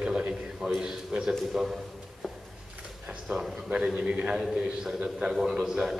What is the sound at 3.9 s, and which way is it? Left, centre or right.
A man's voice, right.